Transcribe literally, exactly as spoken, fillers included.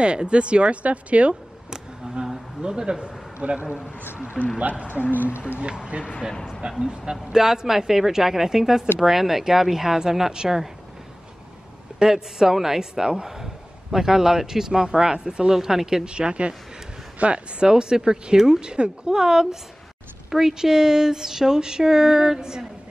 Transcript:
Is this your stuff too? Uh, a little bit of whatever's been left from previous kids that got new stuff. That's my favorite jacket. I think that's the brand that Gabby has. I'm not sure. It's so nice though. Like, I love it. Too small for us. It's a little tiny kid's jacket. But so super cute. Gloves, breeches, show shirts.